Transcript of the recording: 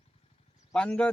पानगळ.